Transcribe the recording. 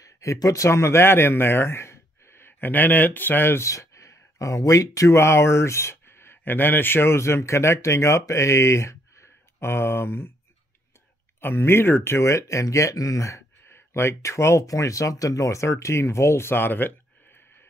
He put some of that in there, and then it says wait 2 hours, and then it shows him connecting up a meter to it and getting like 12 point something or 13 volts out of it.